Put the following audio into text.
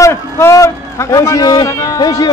콜! 잠깐만요. 혜영 씨.